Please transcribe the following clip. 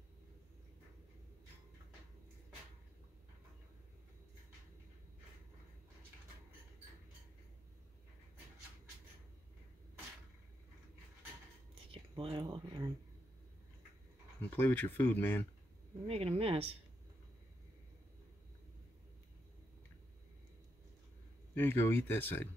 Get blood all over him. And play with your food, man. You're making a mess. There you go, eat that side.